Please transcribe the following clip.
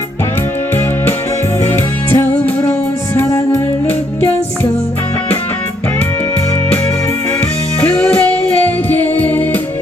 처음으로 사랑을 느꼈어. 그대에게.